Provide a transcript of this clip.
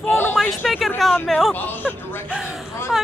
Mai șmecher ca al meu.